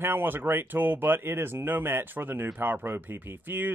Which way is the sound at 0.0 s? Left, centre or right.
Right.